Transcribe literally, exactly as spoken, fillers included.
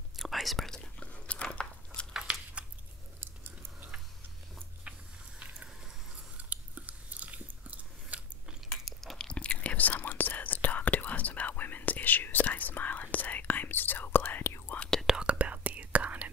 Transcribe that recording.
Vice president. If someone says, talk to us about women's issues, I smile and say, I'm so glad you want to talk about the economy.